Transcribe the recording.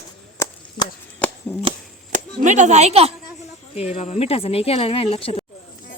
मिठाचं आहे का? ए बाबा, मिठाचं नाही केलं, नाही लक्षात.